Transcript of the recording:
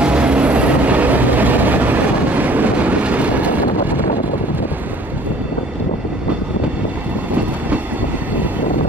(no speech)